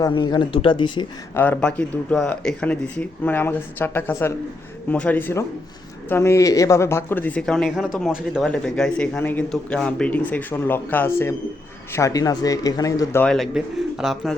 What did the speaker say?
আমি এখানে দুটা দিছি আর বাকি দুটো এখানে দিছি। মানে আমার কাছে চারটা খাঁচার মশারি ছিল, তো আমি এভাবে ভাগ করে দিছি, কারণ এখানে তো মশারি দেওয়া লাগবে গাইস। এখানে কিন্তু ব্রিডিং সেকশন লক্ষা আছে, শার্টিন আছে, এখানে কিন্তু দেওয়াই লাগবে। আর আপনাদের।